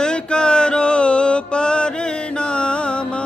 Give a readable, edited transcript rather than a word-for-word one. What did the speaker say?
करो प्रणाम।